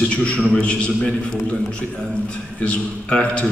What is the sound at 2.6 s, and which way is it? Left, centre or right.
Speech, centre.